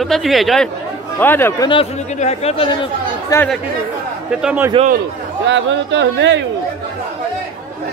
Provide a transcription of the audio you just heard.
Tá de jeito, olha. Olha, o canal Sinuquinha do Recanto fazendo o teste aqui no setor Monjolo, gravando o torneio.